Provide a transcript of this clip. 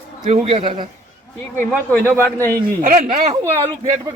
તે શું કહેતા હતા? ઈ એમાં કોઈનો ભાગ નહીં ની. અરે ના, હું આલુ ફેટ પર.